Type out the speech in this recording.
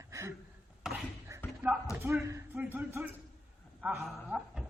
둘. 하나, 둘, 둘, 둘, 둘. 아하.